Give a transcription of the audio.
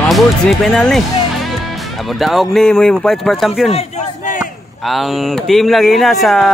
Mga boards, semifinal ni. Amo daog ni mo fight for champion. Ang team lagi na sa